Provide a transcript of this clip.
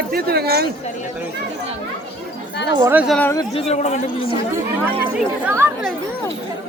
தீர்த்துடுங்க. ஒரே சில இருக்கு, தீர்த்துல கூட கண்டுபிடிக்க முடியல.